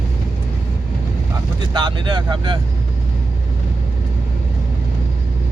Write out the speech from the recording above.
ฝากกดติดตามด้วยเด้อครับเด้อ